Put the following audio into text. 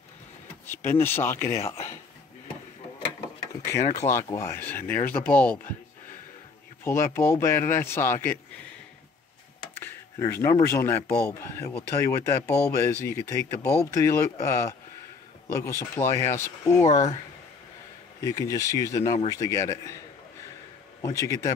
Spin the socket out. Go counterclockwise, and there's the bulb. You pull that bulb out of that socket, and there's numbers on that bulb. It will tell you what that bulb is, and you can take the bulb to the local supply house, or you can just use the numbers to get it. Once you get that